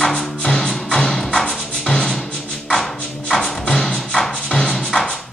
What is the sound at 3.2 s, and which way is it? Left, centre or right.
Music, centre.